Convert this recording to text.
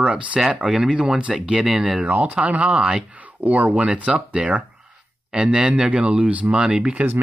Upset are going to be the ones that get in at an all-time high or when it's up there, and then they're going to lose money because